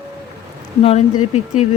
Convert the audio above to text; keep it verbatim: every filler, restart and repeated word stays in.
নরেন্দ্রের পিতৃ।